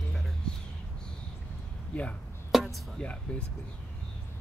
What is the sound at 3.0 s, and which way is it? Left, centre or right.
Speech, centre.